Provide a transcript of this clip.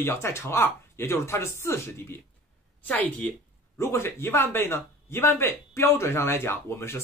要再乘2，也就是它是40 dB。下一题，如果是1万倍呢？1万倍标准上来讲，我们是。